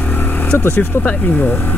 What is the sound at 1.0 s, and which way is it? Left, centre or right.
Speech, left.